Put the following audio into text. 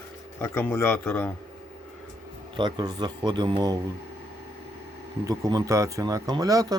Акумулятора. Також заходимо в документацію на акумулятор.